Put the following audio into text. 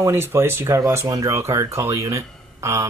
When he's placed, you counterblast 1, draw a card, call a unit.